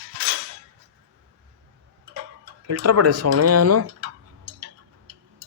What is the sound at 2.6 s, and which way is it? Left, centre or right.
Speech, right.